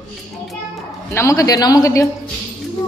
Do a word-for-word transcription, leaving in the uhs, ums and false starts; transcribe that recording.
ନମକ ଦିଅ, ନମକ ଦିଅ।